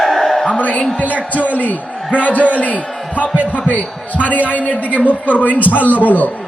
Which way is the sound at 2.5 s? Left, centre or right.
Left.